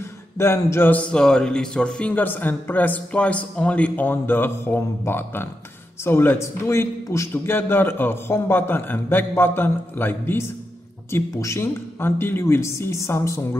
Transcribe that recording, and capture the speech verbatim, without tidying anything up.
Then just uh, release your fingers and press twice only on the home button. So let's do it. Push together a home button and back button like this. Keep pushing until you will see Samsung.